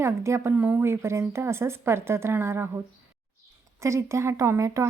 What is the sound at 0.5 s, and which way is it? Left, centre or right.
Speech, right.